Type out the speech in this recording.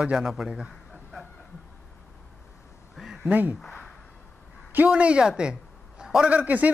जाना पड़ेगा। नहीं, क्यों नहीं जाते? और अगर किसी